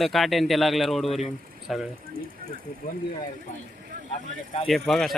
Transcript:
काट्यान ते लागल्या रोडवर येऊन सगळे. ते बघा.